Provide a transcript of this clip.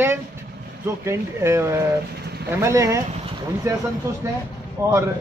जो MLA हैं उनसे असंतुष्ट हैं और।